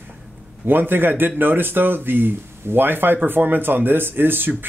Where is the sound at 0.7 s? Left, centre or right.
Right.